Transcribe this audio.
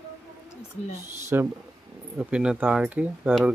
പക്ഷെ പിന്നെ താഴേക്ക് വേറെ.